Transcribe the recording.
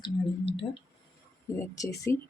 అనమాట. ఇది వచ్చేసి.